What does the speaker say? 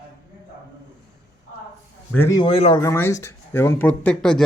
Very well organised এবং প্রত্যেকটা।